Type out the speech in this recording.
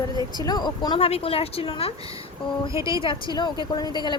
দেখছিল, ও কোনোভাবেই কোলে আসছিল না, ও হেঁটেই যাচ্ছিল। ওকে কোলে নিতে গেলে।